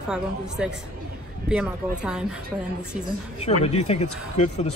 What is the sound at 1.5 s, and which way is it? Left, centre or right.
Speech, centre.